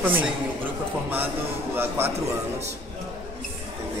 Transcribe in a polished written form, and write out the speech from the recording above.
Sim, o grupo é formado há 4 anos. Entendeu?